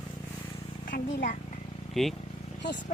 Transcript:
Kandila. Cake?